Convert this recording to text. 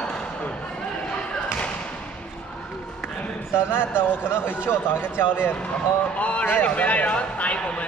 等我可能回去我找一个教练，然后哦，然后你回来，然后打赢我们。